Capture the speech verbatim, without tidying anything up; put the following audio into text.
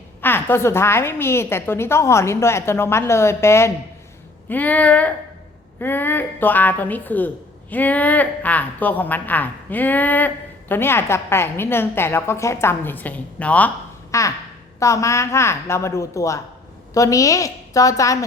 อ่ะตัวสุดท้ายไม่มี แต่ตัวนี้ต้องห่อลิ้นโดยอัตโนมัติเลยเป็น ยื ยืตัว R ตัวนี้คือยือ่ะตัวของมันอ่านยืตัวนี้อาจจะแปลกนิดนึง แต่เราก็แค่จำเฉยๆเนาะอ่ะต่อมาค่ะ เรามาดูตัว ตัวนี้จอจานเหมือน